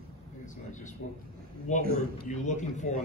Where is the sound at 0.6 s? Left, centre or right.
Left.